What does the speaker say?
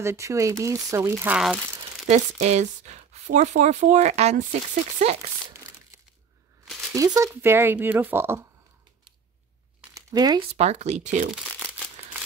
The two ABs, so we have, this is 444 and 666. These look very beautiful. Very sparkly too.